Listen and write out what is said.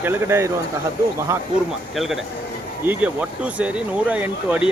ಕೆಳಗಡೆ ಇರುವಂತಹದ್ದು ಮಹಾಕೂರ್ಮ ಕೆಳಗಡೆ. ಹೀಗೆ ಒಟ್ಟು ಸೇರಿ 108 ಅಡಿ.